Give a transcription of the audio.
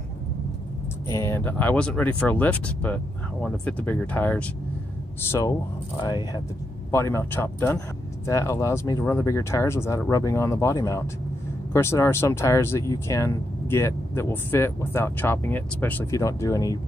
And I wasn't ready for a lift, but I wanted to fit the bigger tires. So I had the body mount chop done. That allows me to run the bigger tires without it rubbing on the body mount. Of course, there are some tires that you can get that will fit without chopping it, especially if you don't do any